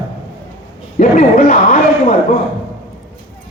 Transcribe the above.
எப்படி உடல் ஆரோக்கியமா இருக்கும்?